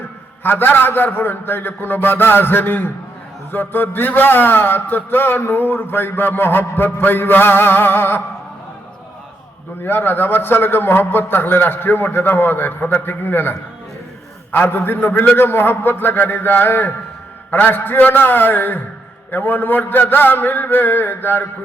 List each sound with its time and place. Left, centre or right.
0.4 s a man's voice: left
9.8 s a man's voice: left